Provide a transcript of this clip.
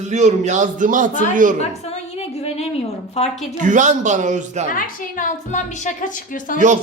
Hatırlıyorum, yazdığımı hatırlıyorum. Fatih, bak sana yine güvenemiyorum. Fark ediyor musun? Güven bana Özlem. Her şeyin altından bir şaka çıkıyor. Sana Yok.